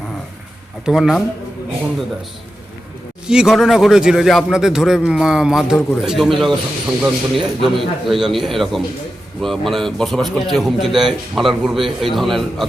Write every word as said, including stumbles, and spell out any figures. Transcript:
আর তোমার নাম? মুকুন্দ দাস। কি ঘটনা ঘটেছিল যে আপনাদের ধরে মা- মারধর করেছে? জমি জায়গা সংক্রান্ত নিয়ে, জমি জায়গা নিয়ে এরকম আহ, মানে বসবাস করছে, হুমকি দেয়, মার্ডার করবে, এই ধরনের।